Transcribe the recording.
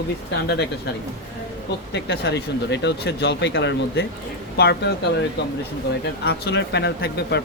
খুবই স্ট্যান্ডার্ড একটা শাড়ি, প্রত্যেকটা শাড়ি সুন্দর। এটা হচ্ছে জলপাই কালারের মধ্যে পার্পল কালারের কম্বিনেশন করা। এটার আঁচলের প্যানেল থাকবে।